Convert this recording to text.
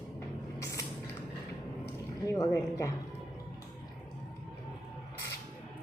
Hindi maganda.